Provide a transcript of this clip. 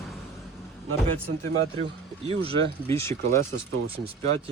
На 5 см. І вже більші колеса 185.